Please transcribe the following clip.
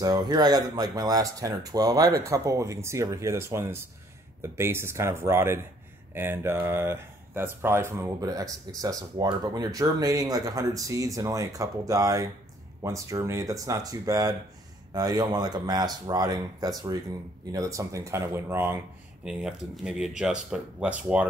So here I got like my last 10 or 12. I have a couple, if you can see over here, this one is, the base is kind of rotted, and that's probably from a little bit of excessive water. But when you're germinating like 100 seeds and only a couple die once germinated, that's not too bad. You don't want like a mass rotting. That's where you can, you know, that something kind of went wrong and you have to maybe adjust, but less water.